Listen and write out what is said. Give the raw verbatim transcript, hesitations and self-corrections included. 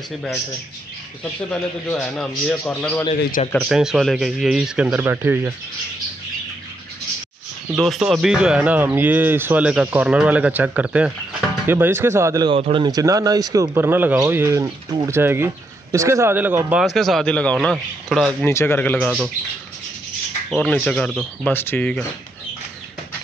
ऐसे बैठ रहे हैं। तो सबसे पहले तो जो है ना, हम ये कॉर्नर वाले का ही चेक करते हैं, इस वाले का, यही इसके अंदर बैठी हुई है। दोस्तों, अभी जो है ना, हम ये इस वाले का, कॉर्नर वाले का चेक करते हैं। ये भाई, इसके साथ ही लगाओ थोड़ा नीचे। ना ना, इसके ऊपर ना लगाओ, ये टूट जाएगी। इसके साथ ही लगाओ, बांस के साथ ही लगाओ ना, थोड़ा नीचे करके लगा दो और नीचे कर दो, बस ठीक है।